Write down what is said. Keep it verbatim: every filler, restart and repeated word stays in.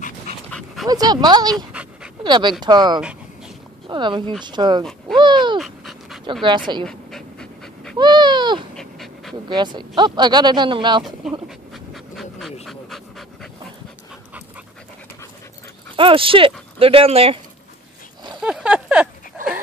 What's up, Molly? Look at that big tongue. Look at that huge tongue. Woo! Throw grass at you. Woo! Throw grass at you. Oh, I got it in her mouth. Oh shit, they're down there.